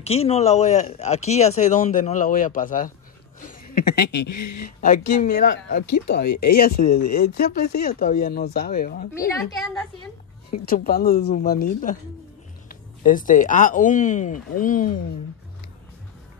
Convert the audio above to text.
Aquí no la voy a... Aquí ya sé dónde no la voy a pasar. Aquí, mira, aquí todavía. Ella todavía no sabe, ¿va? Mira qué anda haciendo. Chupando de su manita. Un.